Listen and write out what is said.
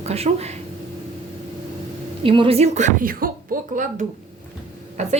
Покажу. І в морозилку його покладу. А це